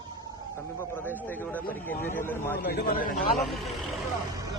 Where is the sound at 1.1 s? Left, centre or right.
Centre.